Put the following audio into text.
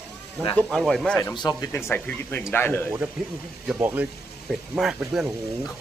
น้ำซุปอร่อยมาก ใส่น้ำส้มนิดนึงใส่พริกนิดนึงได้เลย โอ้โหน้ำพริกนี่อย่าบอกเลยเผ็ดมากเพื่อนๆโอ้โห